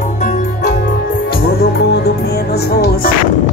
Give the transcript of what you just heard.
Todo mundo menos você.